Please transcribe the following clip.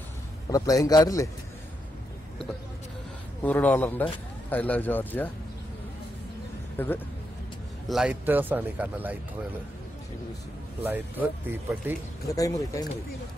നമ്മുടെ plain കാർഡില്ലേ, $100 I love Georgia. ഇത് ലൈറ്റേഴ്സാണ് ഈ കാണുന്ന ലൈറ്ററുകൾ, ലൈറ്റർ, തീപ്പെട്ടി. കൈമുറി കൈമുറി.